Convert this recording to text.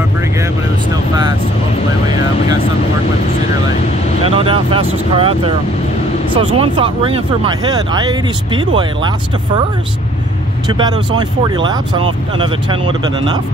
Pretty good, but it was still fast, so hopefully we got something to work with for Cedar Lake. Yeah, no doubt, fastest car out there. So there's one thought ringing through my head, I-80 Speedway, last to first. Too bad it was only 40 laps. I don't know if another 10 would have been enough.